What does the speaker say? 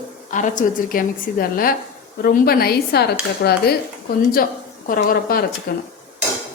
அரைச்சி வச்சுருக்கேன் மிக்சி ஜாரில். ரொம்ப நைஸாக அரைச்சிடக்கூடாது, கொஞ்சம் கொரகொரப்பாக அரைச்சிக்கணும்.